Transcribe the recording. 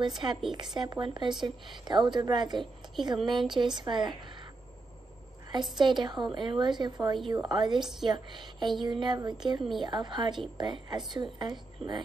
Was happy except one person, the older brother. He complained to his father, "I stayed at home and worked for you all this year, and you never give me a party. But as soon as my